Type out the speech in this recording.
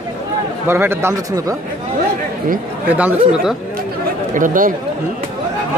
বড় ভাই, এটার দাম যাচ্ছেন কত? এটার দাম যাচ্ছেন কত? এটার দাম?